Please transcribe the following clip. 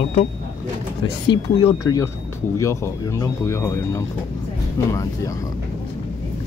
中，西部有只有土有好，认真不有好，认真破，慢慢这样哈。